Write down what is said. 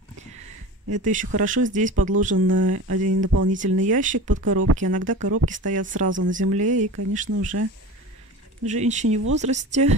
Это еще хорошо, здесь подложен один дополнительный ящик под коробки. Иногда коробки стоят сразу на земле, и, конечно, уже женщине в возрасте.